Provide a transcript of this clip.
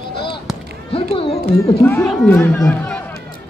할 거예요. 그러니까 좋더라고요. 그러니까.